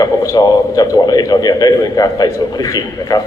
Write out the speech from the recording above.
ปปชประจำจังหวัดร้อยเอ็ดเราเนี่ยได้ดำเนินการไต่สวนข้อเท็จจริงนะครับ